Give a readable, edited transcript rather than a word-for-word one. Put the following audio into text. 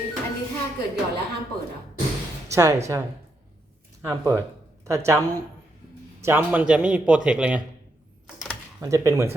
อันนี้ถ้าเกิดหยอดแล้วห้ามเปิดเหรอ ใช่ใช่ ห้ามเปิด ถ้า jump มันจะไม่มี protect เลยไง มันจะเป็นเหมือน